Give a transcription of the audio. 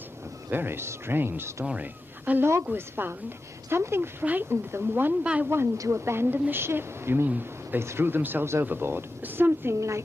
A very strange story. A log was found. Something frightened them one by one to abandon the ship. You mean they threw themselves overboard? Something like